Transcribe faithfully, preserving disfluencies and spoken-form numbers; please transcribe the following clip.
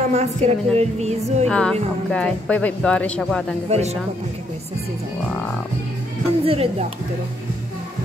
Maschera per il viso Ah, ok. Poi va risciacquata anche quella. Va Risciacquata anche questa, sì, esatto. Wow. Zenzero e dattero.